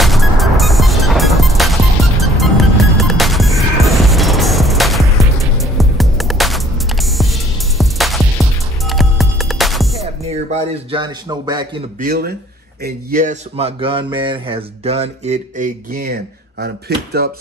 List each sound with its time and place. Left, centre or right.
0.0 s music: centre
10.3 s speech: right
12.0 s speech: right